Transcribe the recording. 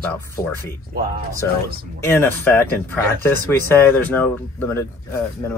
About 4 feet. Wow. So in effect, in practice, we say there's no limited minimum.